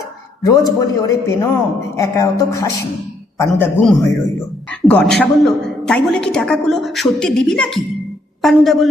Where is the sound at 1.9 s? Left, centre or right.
Centre.